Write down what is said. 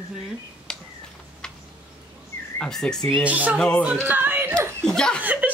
I'm sexy and I know it. Nein! Ja!